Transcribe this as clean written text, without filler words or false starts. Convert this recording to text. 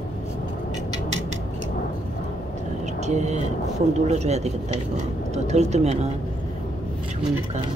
자, 이렇게 꾹 눌러줘야 되겠다. 이거 또 덜 뜨면은 좋으니까.